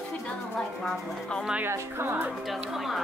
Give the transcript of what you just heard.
Who doesn't like Loblaws? Oh my gosh, come on. Doesn't like